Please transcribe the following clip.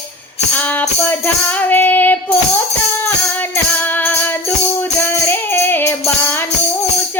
આપ ધાવે પોતાના દૂધ રે, બાનું.